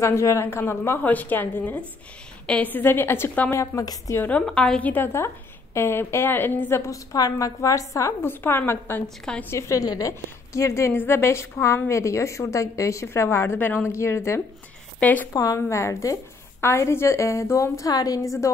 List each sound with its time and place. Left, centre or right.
0.0 s a woman's voice: left
1.0 s a woman's voice: left
3.5 s a woman's voice: left
4.2 s a woman's voice: centre
5.0 s a woman's voice: left
6.9 s a woman's voice: left
8.2 s a woman's voice: left
9.0 s a woman's voice: centre
9.5 s a woman's voice: left
13.6 s a woman's voice: left
13.8 s a woman's voice: left
15.0 s a woman's voice: left
15.3 s a woman's voice: left